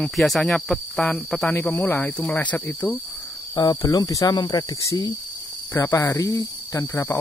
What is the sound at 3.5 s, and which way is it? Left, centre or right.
Speech, left.